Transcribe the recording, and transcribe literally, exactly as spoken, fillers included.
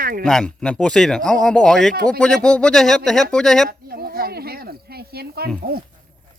นั่นนั่นปูซี่นั่นเอาเอาบ่ออกอีกปูปูจะปูปูจะเฮ็ดจะเฮ็ดปูจะเฮ็ด ให้เขียนก่อน โอ้